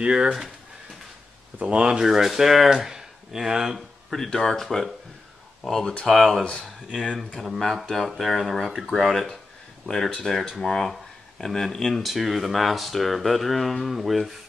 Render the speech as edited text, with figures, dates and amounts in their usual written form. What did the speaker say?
Here with the laundry right there, and pretty dark, but all the tile is in, kind of mapped out there, and then we'll have to grout it later today or tomorrow. And then into the master bedroom with